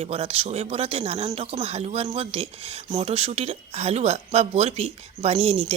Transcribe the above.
বরাত। শবে বরাতে নানান রকম হালুয়ার মধ্যে মটরশুঁটির হালুয়া বা বরফি বানিয়ে নিতে।